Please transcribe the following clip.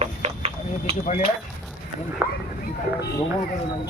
আমি দেখে পাইলে ভ্রমণ করে।